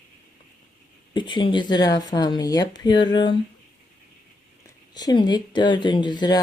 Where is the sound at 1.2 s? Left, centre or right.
Centre.